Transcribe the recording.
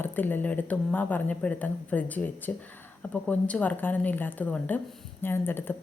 വറുത്തില്ലല്ലോ, എടുത്ത് ഉമ്മ പറഞ്ഞപ്പോൾ എടുത്തങ്ങ് ഫ്രിഡ്ജ് വെച്ച്. അപ്പോൾ കൊഞ്ച് വറുക്കാനൊന്നും ഇല്ലാത്തത് കൊണ്ട് ഞാൻ എന്തെടുത്ത്.